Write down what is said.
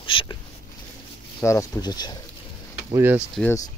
Zaraz pójdziecie. Bo jest.